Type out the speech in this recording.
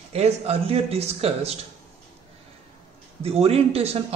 As earlier discussed, the orientation